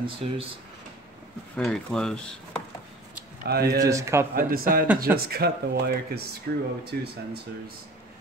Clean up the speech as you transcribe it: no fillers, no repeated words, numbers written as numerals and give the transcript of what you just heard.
Sensors. Very close. I just cut I decided to just cut the wire because screw O2 sensors.